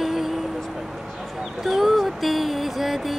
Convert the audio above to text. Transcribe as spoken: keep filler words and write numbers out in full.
तू तेज।